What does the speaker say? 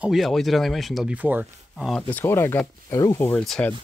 Oh yeah, why didn't I mention that before? The Skoda got a roof over its head.